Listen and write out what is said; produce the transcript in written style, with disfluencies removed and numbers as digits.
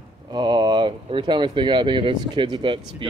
Every time I think of those kids with that speed.